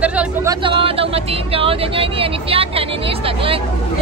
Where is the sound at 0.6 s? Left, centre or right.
Centre.